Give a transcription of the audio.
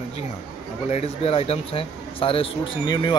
जी हाँ, आपको ladies wear items हैं, सारे suits new new.